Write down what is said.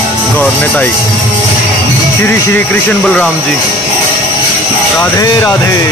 Gaur Nitai Shri Shri Krishna Balram ji. Radhe Radhe.